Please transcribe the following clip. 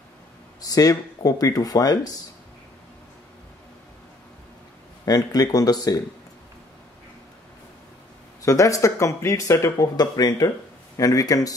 Save copy to files and click on the save. So that's the complete setup of the printer, and we can